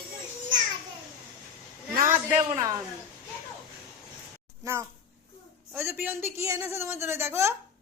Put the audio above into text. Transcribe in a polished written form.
না দেবো না আমি। না, ওই যে পিয়ন্তি কি এনেছে তোমার জন্য দেখো।